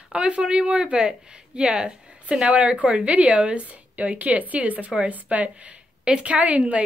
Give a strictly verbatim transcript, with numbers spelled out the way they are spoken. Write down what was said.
on my phone anymore, but yeah. So now when I record videos, you know, you can't see this of course, but it's counting like